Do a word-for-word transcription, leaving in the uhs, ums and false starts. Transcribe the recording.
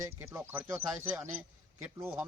કેટલો ખર્ચો થાય છે અને કેટલું.